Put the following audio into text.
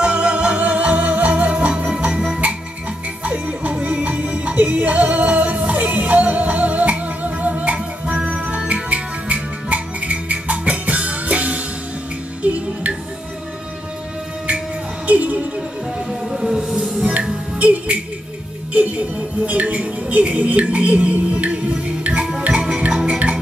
是为著啥？